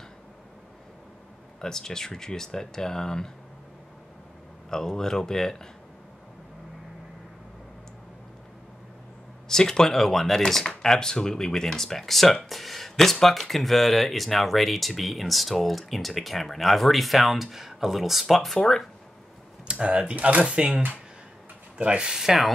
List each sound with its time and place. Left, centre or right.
1.6 s speech: centre
4.6 s speech: centre
9.5 s speech: centre
19.7 s speech: right
21.7 s speech: right
22.2 s speech: centre